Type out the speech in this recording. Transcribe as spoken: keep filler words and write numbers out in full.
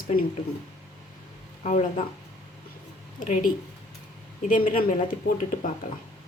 பண்ணி விட்டுக்கணும். அவ்வளோதான், ரெடி. இதேமாரி நம்ம எல்லாத்தையும் போட்டுட்டு பார்க்கலாம்.